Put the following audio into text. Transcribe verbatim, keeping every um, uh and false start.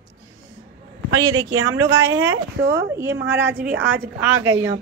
और ये देखिए हम लोग आए हैं तो ये महाराज भी आज आ गए यहाँ।